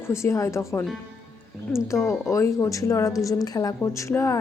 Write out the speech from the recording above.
খুশি হয় তখন। তো ওই করছিল, ওরা দুজন খেলা করছিল।